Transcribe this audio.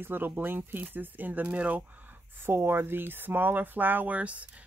Little bling pieces in the middle for the smaller flowers.